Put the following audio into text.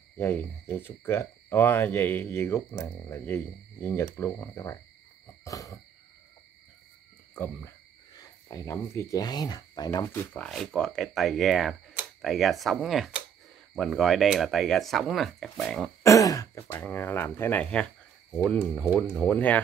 Dây xúc kết đó, dây rút này là dây nhật luôn đó các bạn. Cùm nè, tay nắm phía trái nè, tay nắm phía phải, có cái tay ga sống nha. Mình gọi đây là tay ga sống nè các bạn. Các bạn làm thế này ha, hùn hùn hùn ha.